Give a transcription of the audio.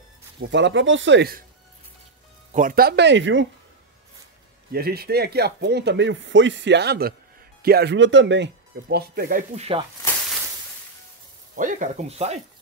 Vou falar pra vocês. Corta bem, viu? E a gente tem aqui a ponta meio foiceada, que ajuda também. Eu posso pegar e puxar. Olha, cara, como sai.